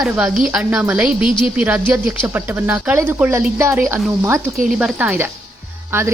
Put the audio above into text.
ವಾಗಿ ಅಣ್ಣಾಮಲೈ ಬಿಜೆಪಿ ರಾಜ್ಯಾಧ್ಯಕ್ಷ ಪಟ್ಟವನ್ನ ಕಳೆದುಕೊಳ್ಳಲಿದ್ದಾರೆ ಅನ್ನೋ ಮಾತು ಕೇಳಿ ಬರ್ತಾ ಇದೆ. ಆದರೆ